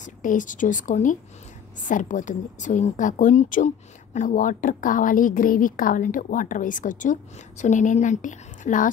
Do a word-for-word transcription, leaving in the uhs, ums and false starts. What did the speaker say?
Taste చూసుకొని సరిపోతుంది. So ఇంకా కొంచెం మనం వాటర్ కావాలి, గ్రేవీ కావాలంటే వాటర్ వేసుకోవచ్చు. సో నేనేంటంటే లాస్ట్.